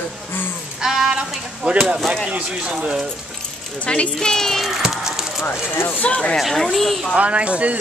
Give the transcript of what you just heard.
I don't think a Look at that. My key's using the. Tony's key. What's up, Tony? Oh, nice.